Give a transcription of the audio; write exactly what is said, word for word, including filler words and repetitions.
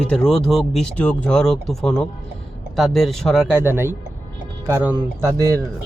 রোদ হোক, বৃষ্টি হোক, ঝড় হোক, তুফান হোক, তাদের সরার কায়দা নাই, কারণ তাদের।